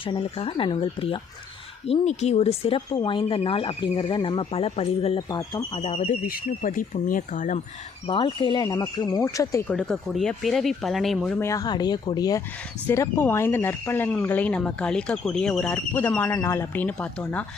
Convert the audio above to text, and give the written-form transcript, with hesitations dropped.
சேனலுக்காக நான் உங்கள் பிரியா. இன்றைக்கி ஒரு சிறப்பு வாய்ந்த நாள் அப்படிங்கிறத நம்ம பல பதிவுகளில் பார்த்தோம். அதாவது விஷ்ணுபதி புண்ணிய காலம். வாழ்க்கையில் நமக்கு மோட்சத்தை கொடுக்கக்கூடிய, பிறவி பலனை முழுமையாக அடையக்கூடிய சிறப்பு வாய்ந்த நற்பலன்களை நமக்கு அளிக்கக்கூடிய ஒரு அற்புதமான நாள் அப்படின்னு பார்த்தோன்னா,